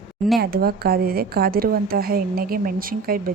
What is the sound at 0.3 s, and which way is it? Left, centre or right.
Speech, right.